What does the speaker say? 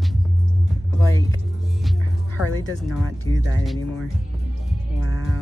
Like, Harley does not do that anymore. Wow.